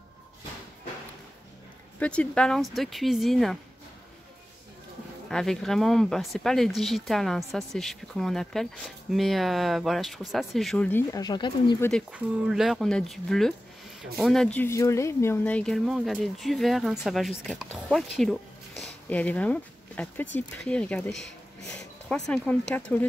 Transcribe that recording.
Petite balance de cuisine. Avec vraiment, bah, c'est pas les digitales, hein, ça c'est, je sais plus comment on appelle, mais voilà, je trouve ça c'est joli. Alors, je regarde au niveau des couleurs, on a du bleu, on a du violet, mais on a également, regardez, du vert, hein, ça va jusqu'à 3 kilos. Et elle est vraiment à petit prix, regardez, 3,54 au lieu